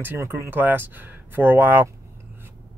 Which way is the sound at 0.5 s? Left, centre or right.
Right.